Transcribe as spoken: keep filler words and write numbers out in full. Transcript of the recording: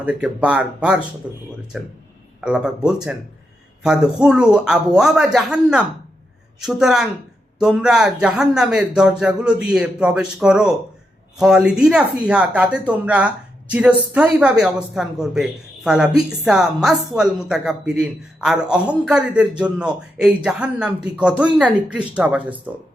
আমাদেরকে বারবার সতর্ক করেছেন। আল্লাহ পাক বলছেন, ফাদখুলু আবওয়াবা জাহান্নাম, সুতরাং তোমরা জাহান্নামের দরজাগুলো দিয়ে প্রবেশ করো, খালিদিনা ফিহা, তাতে তোমরা চিরস্থায়ীভাবে অবস্থান করবে। ফালা বিসা মাসওয়াল মুতাকাব্বিরিন, আর অহংকারীদের জন্য এই জাহান্নামটি কতই না নিকৃষ্ট আবাসস্থল।